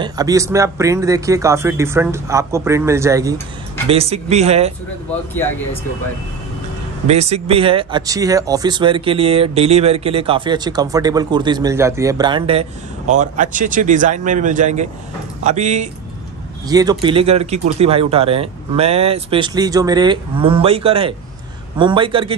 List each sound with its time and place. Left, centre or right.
0.0 s speech: centre
5.3 s speech: centre
7.1 s speech: centre